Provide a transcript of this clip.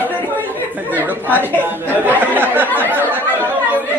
एवढं फास्ट.